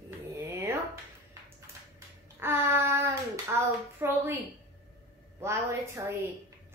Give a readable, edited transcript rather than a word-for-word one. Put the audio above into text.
Yep. I'll probably, why would I tell you?